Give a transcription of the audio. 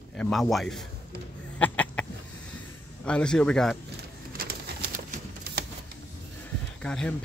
And my wife. All right, let's see what we got. Got him.